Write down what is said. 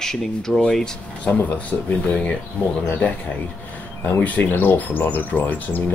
Droid. Some of us have been doing it more than a decade, and we've seen an awful lot of droids, and we